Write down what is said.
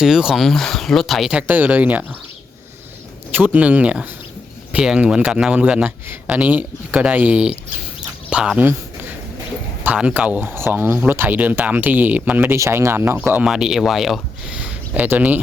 ซื้อของรถไถแทรกเตอร์เลยเนี่ย ชุดหนึ่งเนี่ย แพงเหมือนกันนะเพื่อนๆนะ อันนี้ก็ได้ ผานเก่าของรถไถเดินตามที่มันไม่ได้ใช้งานเนาะก็เอามา DIY เอา ไอ้ตัวนี้